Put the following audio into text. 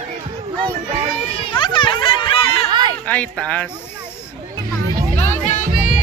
Ay, taas.